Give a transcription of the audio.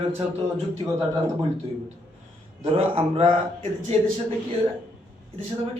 তো যুক্তিকতাটা তো বলতে হইব। তো ধরো আমরা এদের সাথে আমরা।